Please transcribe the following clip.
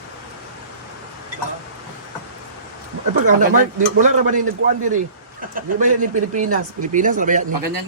Ay pag anak Mark, di, wala ra ba ni nagkuan diri? Di ba yan ni Pilipinas? Pilipinas ra ba yan ni? Pag ganyan.